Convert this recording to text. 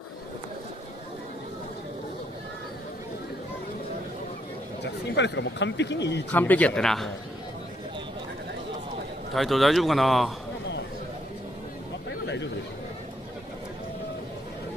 ジャスティン・パレスがもう完璧にいい。完璧やったな。タイトル大丈夫かな。これは大丈夫でしょ。